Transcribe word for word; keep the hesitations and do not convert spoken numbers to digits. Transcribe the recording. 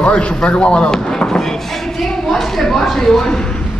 Vai, pega o amarelo. É que tem um monte de deboche aí hoje.